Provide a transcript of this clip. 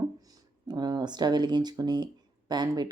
Stove వెలిగించుకుని pan.